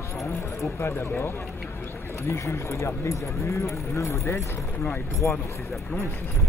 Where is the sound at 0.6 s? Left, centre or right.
Left.